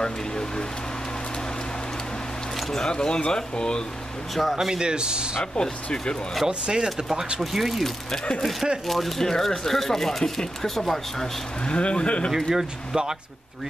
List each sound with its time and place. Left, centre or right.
0.0 s speech: left
2.9 s speech: left
4.4 s speech: centre
4.7 s speech: right
5.4 s speech: left
6.6 s speech: right
7.3 s speech: centre
9.2 s speech: centre
11.6 s speech: left
12.4 s speech: right